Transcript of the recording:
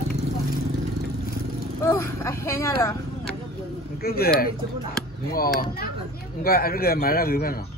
အဟဲညါဒီး ကဲကဲ, အတကဲမၤတၢ်ဂ့ၤဖဲနီၤ.